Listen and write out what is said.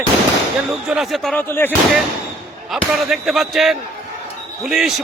যে লোকজন আছে তারাও চলে এসেছে। আপনারা দেখতে পাচ্ছেন পুলিশ।